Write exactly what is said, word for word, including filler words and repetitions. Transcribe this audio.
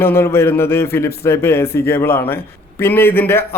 ഒന്ന് വരുന്നത് Philips type A C കേബിളാണ്. പിന്നെ ഇതിന്റെ.